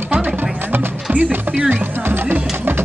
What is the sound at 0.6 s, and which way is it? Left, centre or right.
Music, right.